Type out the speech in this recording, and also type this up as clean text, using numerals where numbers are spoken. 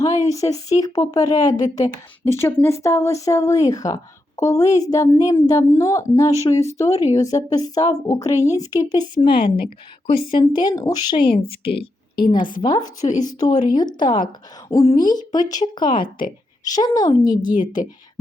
Намагаюся всіх попередити, щоб не сталося лиха. Колись давним-давно нашу історію записав український письменник Костянтин Ушинський і назвав цю історію так: «Умій почекати». Шановні діти,